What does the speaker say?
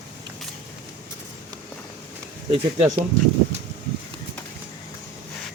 এই ক্ষেত্রে আসুন।